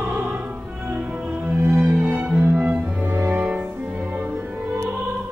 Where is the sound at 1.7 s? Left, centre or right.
Centre; by 3.4 s right.